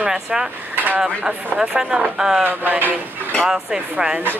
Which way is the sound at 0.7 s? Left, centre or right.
Right.